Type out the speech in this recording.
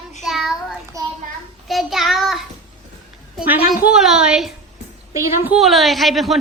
เจ้าเจ้น้ำเจ้า มาทั้งคู่เลย ตีทั้งคู่เลย ใครเป็นคน